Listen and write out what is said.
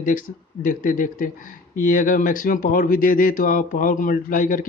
देखते देखते। ये अगर मैक्सिमम पावर भी दे दे तो आप पावर को मल्टीप्लाई करके।